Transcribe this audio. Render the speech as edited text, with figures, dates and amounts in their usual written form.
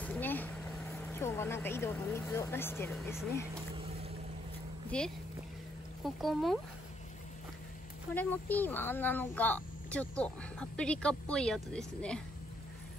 ね。今日はなんか井戸の水を出してるんですね。で、ここも、これもピーマンなのか、ちょっとパプリカっぽいやつですね。